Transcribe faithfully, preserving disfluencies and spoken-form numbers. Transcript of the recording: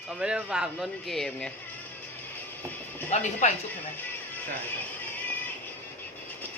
เขาไม่ได้ฟาร์มต้นเกมไง รอบนี้เขาปล่อยชุบใช่ไหม ใช่ใช่